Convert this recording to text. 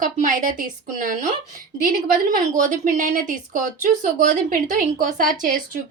Cup మైదా తీసుకున్నాను. దీనికి బదులు మనం గోధుమ పిండి అయినా తీసుకోవచ్చు. సో గోధుమ పిండితో ఇంకోసారి చేసి.